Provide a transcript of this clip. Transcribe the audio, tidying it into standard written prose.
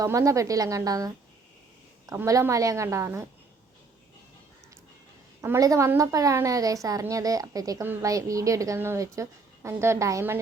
ചുമന്ന പെട്ടിയിലും കണ്ടാന്ന്, കമ്മലോ മാലയും കണ്ടാണ്. നമ്മളിത് വന്നപ്പോഴാണ് ഗൈസ് അറിഞ്ഞത്. അപ്പോഴത്തേക്കും വീഡിയോ എടുക്കാമെന്ന് വെച്ചു. എന്തോ ഡയമണ്ട്.